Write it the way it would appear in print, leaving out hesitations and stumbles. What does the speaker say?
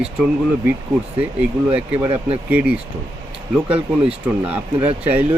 স্টোনগুলো bit করছে এগুলো একেবারে আপনার KD stone, local কোনো স্টোন না। আপনারা চাইলেও।